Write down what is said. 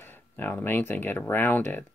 Now the main thing, get around it.